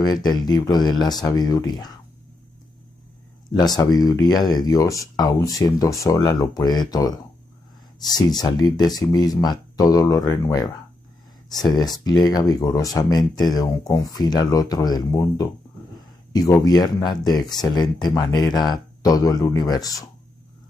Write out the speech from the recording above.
Del libro de la sabiduría. La sabiduría de Dios, aun siendo sola, lo puede todo. Sin salir de sí misma, todo lo renueva. Se despliega vigorosamente de un confín al otro del mundo y gobierna de excelente manera todo el universo.